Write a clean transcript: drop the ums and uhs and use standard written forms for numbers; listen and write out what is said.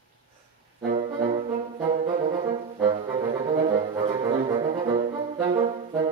(no speech)